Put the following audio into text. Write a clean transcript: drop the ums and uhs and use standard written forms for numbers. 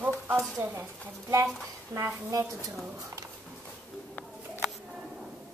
Hoog als de rest. Het blijft maar net droog.